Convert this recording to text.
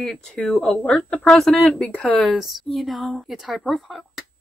to alert the president because, you know, it's high profile.